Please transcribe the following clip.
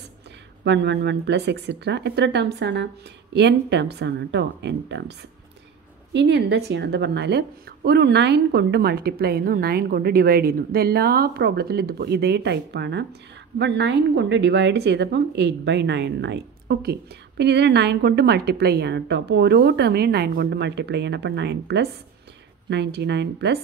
111 plus etcetera. എത്ര terms ആണ്? N terms ആണ് കേട്ടോ, എൻ ടേംസ്. ഇനി എന്താ ചെയ്യണത് പറഞ്ഞാൽ ഒരു 9 കൊണ്ട് മൾട്ടിപ്ലൈ ചെയ്യുന്നു, 9 കൊണ്ട് ഡിവൈഡ് ചെയ്യുന്നു. ഇതെല്ലാ പ്രോബ്ലത്തിലും ഇതേ ടൈപ്പാണ്. അപ്പം 9 കൊണ്ട് ഡിവൈഡ് ചെയ്തപ്പം 8 ബൈ 9 ആയി. ഓക്കെ, പിന്നെ ഇതിനെ 9 കൊണ്ട് മൾട്ടിപ്ലൈ ചെയ്യണം കേട്ടോ. അപ്പോൾ ഓരോ ടേമിനെയും 9 കൊണ്ട് മൾട്ടിപ്ലൈ ചെയ്യണം. അപ്പം 9 plus 99 plus.